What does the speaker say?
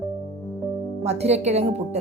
മധുരക്കിഴങ്ങ് പുട്ട്.